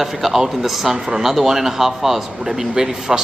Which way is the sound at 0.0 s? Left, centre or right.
Centre.